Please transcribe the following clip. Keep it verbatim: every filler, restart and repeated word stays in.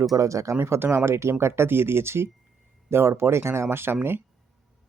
করা যাক। আমি প্রথমে আমার এটিএম কার্ডটা দিয়ে দিয়েছি। দেওয়ার পর এখানে আমার সামনে।